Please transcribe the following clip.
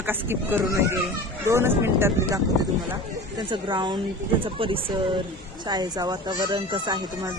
का स्किप करू वगैरे. 2च मिनिटात मी दाखवते तुम्हाला त्यांचं ग्राउंड, त्यांचा परिसर, शाळेचा वातावरण कसं आहे तुम्हाला.